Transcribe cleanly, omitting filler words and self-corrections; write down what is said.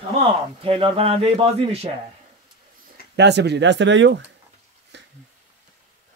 تمام، تیلور برنده بازی می‌شه. دست بجی، دست بیو.